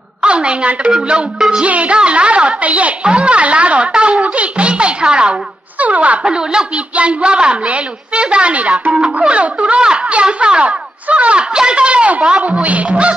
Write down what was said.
အောက်နိုင်ငံတစ်ခုလုံးရေကလာတော့တရက်ကုန်းကလာတော့တောင်ငူထိတိမ့်ပိတ်ထားတာကိုစုတို့ကဘလို့လုတ်ပြီးပြန်ယူရပါမလဲလို့စဉ်းစားနေတာ။အခုလို့သူတို့ကပြန်စတော့စုတို့ကပြန်တိုက်လိုက်ဘောဘိုးဘိုးရဲ့။